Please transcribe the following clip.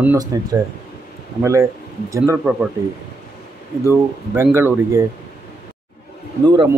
ಮಣ್ಣು ಸ್ನೇಹಿತರೆ. ಆಮೇಲೆ ಜನರಲ್ ಪ್ರಾಪರ್ಟಿ ಇದು ಬೆಂಗಳೂರಿಗೆ 100.